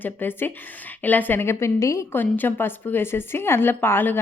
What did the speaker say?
చెప్పేసి ఇలా శనగపిండి కొంచెం పసుపు వేసేసి అందులో పాలు.